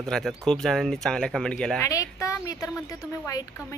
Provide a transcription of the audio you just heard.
राहतात. खूप जणांनी चांगल्या कमेंट केल्या. आणि एक तर मी तर म्हणते, तुम्ही वाईट कमेंट.